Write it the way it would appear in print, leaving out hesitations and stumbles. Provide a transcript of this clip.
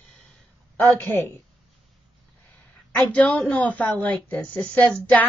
Okay. I don't know if I like this. It says